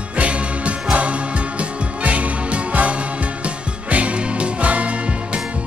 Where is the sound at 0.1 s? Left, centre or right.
Right.